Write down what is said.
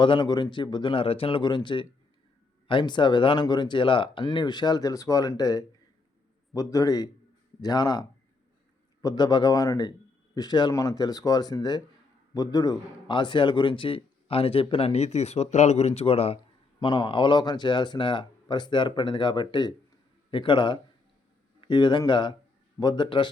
బోధనల గురించి, బుద్ధుని రచనల గురించి, అహింసా విధానం గురించి ఇలా అన్ని విషయాలు తెలుసుకోవాలంటే బుద్ధుడి ధ్యాన, బుద్ధ భగవానుని విషయాలు మనం తెలుసుకోవాల్సిందే. బుద్ధుడు ఆశయాల గురించి, ఆయన చెప్పిన నీతి సూత్రాల గురించి కూడా మనం అవలోకనం చేయాల్సిన పరిస్థితి ఏర్పడింది. కాబట్టి ఇక్కడ ఈ విధంగా బుద్ధ ట్రస్ట్.